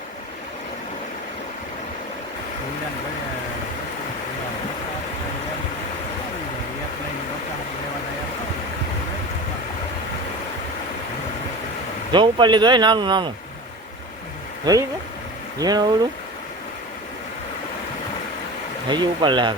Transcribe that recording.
જો ઉપર લીધો હોય નાનું નાનું, જોયું કે ઝીણું ઓલું હજી ઉપર લે.